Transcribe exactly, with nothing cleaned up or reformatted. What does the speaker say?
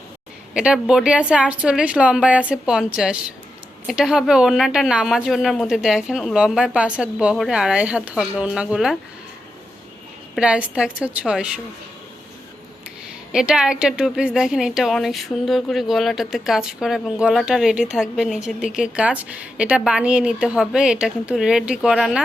এটার বডি আছে আটচল্লিশ, লম্বায় আছে পঞ্চাশ। এটা হবে ওড়নাটা নামাজ ওড়নার মধ্যে দেখেন, লম্বায় পাঁচ হাত, বহরে আড়াই হাত হবে ওড়নাগুলা। প্রাইস থাকছে ছয়শো। এটা আরেকটা টু পিস দেখেন, এটা অনেক সুন্দর করে গলাটাতে কাজ করা এবং গলাটা রেডি থাকবে, নিচের দিকে কাজ। এটা বানিয়ে নিতে হবে, এটা কিন্তু রেডি করা না।